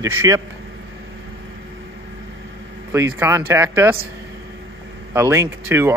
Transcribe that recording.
To ship, please contact us. A link to